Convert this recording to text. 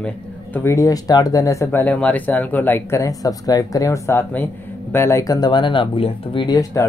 तो video start करने से पहले हमारे चैनल को लाइक करें, सब्सक्राइब करें और साथ में ही बेल आइकन दबाना ना भूलें। तो वीडियो स्टार्ट।